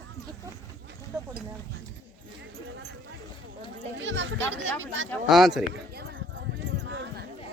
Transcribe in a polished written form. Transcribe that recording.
ஆ சரிங்க.